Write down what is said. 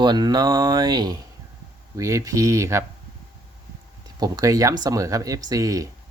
ส่วนน้อย VIP ครับ ที่ผมเคยย้ำเสมอครับ FC